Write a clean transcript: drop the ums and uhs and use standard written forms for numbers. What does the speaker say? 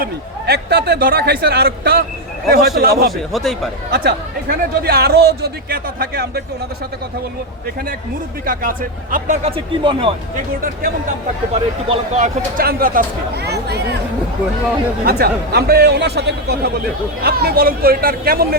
একটাতে ধরা খাইছেন, আরেকটা হয়তো লাভ হবে। হতেই পারে। আচ্ছা, এখানে যদি আরো যদি ক্রেতা থাকে, আমরা একটু ওনাদের সাথে কথা বলবো। এখানে এক মুরব্বী কাকা আছে, আপনার কাছে কি মনে হয় এই গরুটার কেমন দাম থাকতে পারে একটু বলেন তো? এখন তো চাঁদ রাত আজকে। আচ্ছা, আমরা ওনার সাথে একটু কথা বলি। আপনি বলেন তো এটার কেমন?